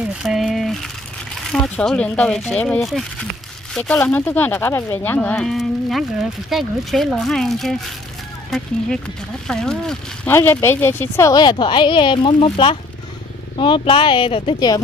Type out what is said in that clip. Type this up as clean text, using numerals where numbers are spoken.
Nó chỗ liền tao về chế bây giờ. Chỉ có lần nó tôi còn đã các bạn về nhá nữa. Nhá rồi cũng chạy gửi chế lo hay chứ. Ta kia cũng đã phải. Nó sẽ bị chỉ sợ ấy thôi ấy món món lá. Món lá ấy rồi tôi chờ.